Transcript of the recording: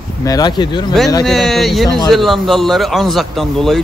Merak ediyorum ve Ben merak eden çok insan Yeni vardır. Zelandalıları Anzak'tan dolayı.